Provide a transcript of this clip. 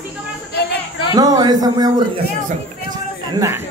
No, esa es muy aburrida. Nah.